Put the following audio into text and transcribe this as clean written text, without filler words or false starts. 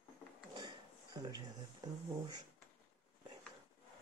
A ver si acertamos. Venga.